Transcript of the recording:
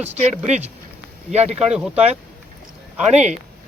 State bridge या ठिकाणी होत आहेत आणि.